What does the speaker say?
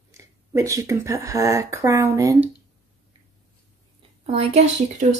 which you can put her crown in. And I guess you could also